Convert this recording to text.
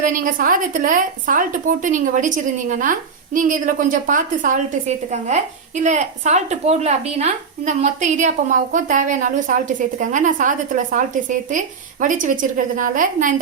நீங்கள் சாதத்தில் சால்ட்டு போட்டு நீங்கள் வடிச்சிருந்தீங்கன்னா நீங்கள் இதில் கொஞ்சம் பார்த்து சால்ட்டு சேர்த்துக்கோங்க. இல்லை சால்ட்டு போடல அப்படின்னா இந்த மொத்த இடியாப்ப மாவுக்கும் தேவையான அளவு சால்ட்டு சேர்த்துக்கோங்க. நான் சாதத்தில் சால்ட்டு சேர்த்து வடித்து வச்சிருக்கிறதுனால நான் இந்த